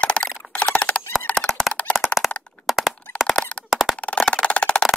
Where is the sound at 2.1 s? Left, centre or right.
Left.